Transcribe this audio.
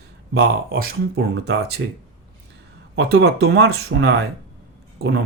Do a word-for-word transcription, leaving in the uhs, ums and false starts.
বা অসম্পূর্ণতা আছে, অথবা তোমার শোনায় কোনো।